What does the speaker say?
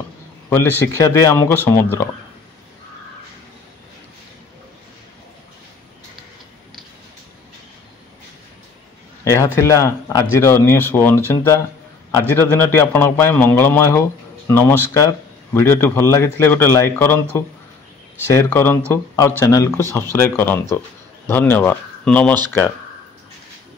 ବୋଲି ଶିକ୍ଷା ଦିଏ ଆମକୁ ସମୁଦ୍ର। ଏହା ଥିଲା ଆଜିର ନ୍ୟୁଜ୍ ଓ ଅନୁଚିନ୍ତା। ଆଜିର ଦିନଟି ଆପଣଙ୍କ ପାଇଁ ମଙ୍ଗଳମୟ ହେଉ। ନମସ୍କାର। ଭିଡ଼ିଓଟି ଭଲ ଲାଗିଥିଲେ ଗୋଟେ ଲାଇକ୍ କରନ୍ତୁ, ସେୟାର କରନ୍ତୁ ଆଉ ଚ୍ୟାନେଲକୁ ସବସ୍କ୍ରାଇବ୍ କରନ୍ତୁ। ଧନ୍ୟବାଦ। ନମସ୍କାର।